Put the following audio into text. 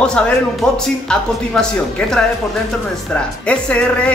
Vamos a ver el unboxing a continuación. ¿Qué trae por dentro nuestra SRX?